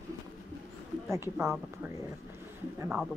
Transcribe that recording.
Thank you for all the prayers and all the